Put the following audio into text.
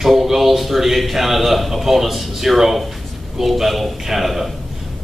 Total goals, 38 Canada, opponents 0, gold medal Canada.